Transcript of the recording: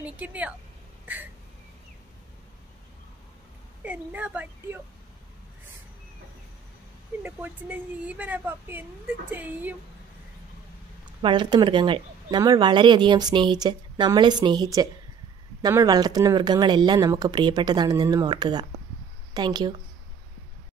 നിൽക്കുന്നയാ. എന്നാ പറ്റിയോ എന്റെ കൊച്ചിന്റെ ജീവനാ പപ്പി, എന്ത് ചെയ്യും? വളർത്തുമൃഗങ്ങൾ നമ്മൾ വളരെയധികം സ്നേഹിച്ച്, നമ്മളെ സ്നേഹിച്ച് നമ്മൾ വളർത്തുന്ന മൃഗങ്ങളെല്ലാം നമുക്ക് പ്രിയപ്പെട്ടതാണെന്നും ഓർക്കുക. Thank you.